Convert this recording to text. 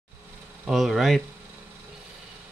All right.